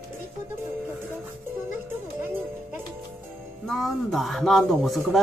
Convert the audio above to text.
売り子とかお客でそんな人が何人かいたけど。なんだ、何度もそこ。